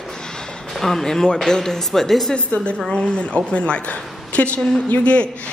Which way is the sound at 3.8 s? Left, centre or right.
Left.